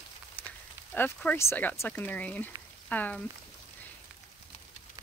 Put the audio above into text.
Of course I got stuck in the rain.